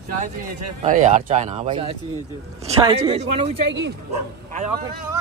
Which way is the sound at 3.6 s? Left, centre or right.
Right.